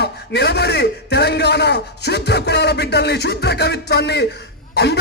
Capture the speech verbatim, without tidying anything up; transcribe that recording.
నిలబడి తెలంగాణ శూద్ర కులాల బిడ్డల్ని, శూద్ర కవిత్వాన్ని.